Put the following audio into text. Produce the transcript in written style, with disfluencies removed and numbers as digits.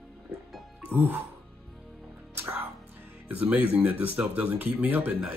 Ooh. It's amazing that this stuff doesn't keep me up at night.